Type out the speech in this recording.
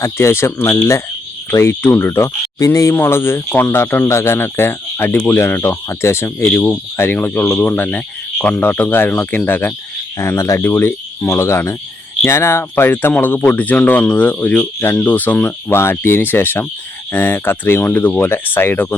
അത്യാവശ്യം നല്ല റേറ്റും ഉണ്ട് കേട്ടോ. പിന്നെ ഈ മുളക് കൊണ്ടാട്ടം ഉണ്ടാക്കാനൊക്കെ അടിപൊളിയാണ് കേട്ടോ. അത്യാവശ്യം എരിവും കാര്യങ്ങളൊക്കെ ഉള്ളത് കൊണ്ട് തന്നെ കൊണ്ടാട്ടവും കാര്യങ്ങളൊക്കെ ഉണ്ടാക്കാൻ നല്ല അടിപൊളി മുളകാണ്. ഞാൻ ആ പഴുത്ത മുളക് പൊട്ടിച്ചുകൊണ്ട് വന്നത് ഒരു 2 ദിവസം ഒന്ന് വാട്ടിയതിന് ശേഷം കത്രിയും കൊണ്ട് ഇതുപോലെ സൈഡൊക്കെ.